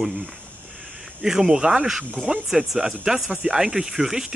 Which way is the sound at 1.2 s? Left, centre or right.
Centre.